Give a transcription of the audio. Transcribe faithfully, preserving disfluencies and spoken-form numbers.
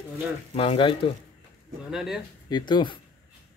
Mana? Mangga itu. Mana dia? Itu.